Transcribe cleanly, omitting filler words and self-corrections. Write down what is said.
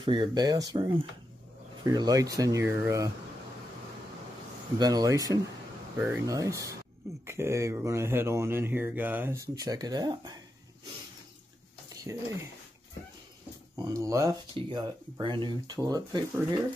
For your bathroom, for your lights and your ventilation. Very nice. Okay, we're going to head on in here, guys, and check it out. Okay. On the left, you got brand new toilet paper here.